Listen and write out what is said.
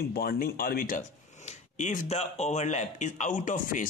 Bonding orbitals. If the overlap is out of phase,